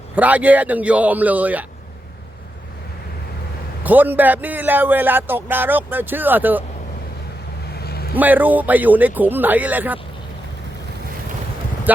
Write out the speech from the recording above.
พระแย้ยังยอมเลยอ่ะ คนแบบนี้แล้วเวลาตกนรกนะเชื่อเถอะ ไม่รู้ไปอยู่ในขุมไหนเลยครับ